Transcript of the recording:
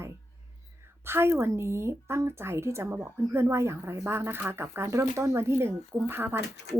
ไพ่วันนี้ตั้งใจที่จะมาบอกเพื่อนๆว่าอย่างไรบ้างนะคะ กับการเริ่มต้นวันที่ 1 กุมภาพันธ์